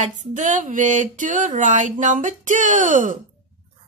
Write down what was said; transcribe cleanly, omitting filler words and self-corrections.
That's the way to write number 2.